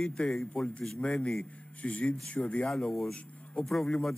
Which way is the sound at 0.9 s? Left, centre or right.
Centre.